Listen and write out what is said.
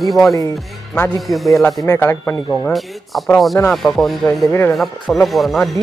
Deepavali magic cube எல்லாத்தையுமே collect பண்ணிக்கோங்க. அப்புறம் வந்து நான் இப்போ கொஞ்சம் இந்த வீடியோவில் என்ன சொல்ல போகிறேன்னா,